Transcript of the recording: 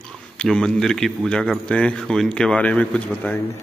जो मंदिर की पूजा करते हैं वो इनके बारे में कुछ बताएंगे।